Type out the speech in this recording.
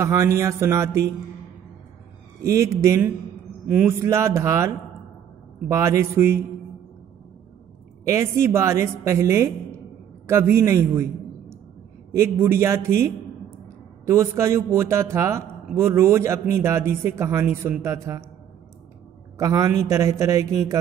कहानियाँ सुनाती। एक दिन मूसलाधार बारिश हुई। ऐसी बारिश पहले कभी नहीं हुई। एक बुढ़िया थी, तो उसका जो पोता था वो रोज़ अपनी दादी से कहानी सुनता था। कहानी तरह तरह की।